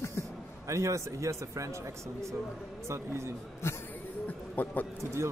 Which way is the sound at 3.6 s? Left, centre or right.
Left.